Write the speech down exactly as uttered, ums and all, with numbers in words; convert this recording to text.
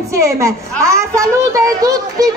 Insieme. A salute di tutti.